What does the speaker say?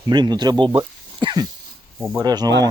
Блін, ну треба обережно.